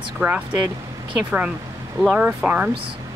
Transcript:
It's grafted, came from Lara Farms.